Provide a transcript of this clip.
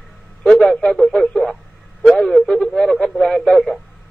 Togaasaa dhufays u ah, waayo togu miyaanu ka mid ahayn dalka.